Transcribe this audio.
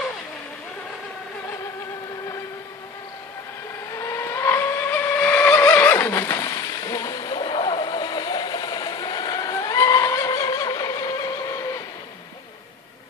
(no speech)